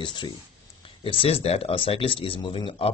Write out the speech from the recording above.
Is 3. It says that a cyclist is moving up.